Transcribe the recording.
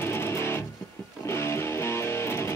(no speech)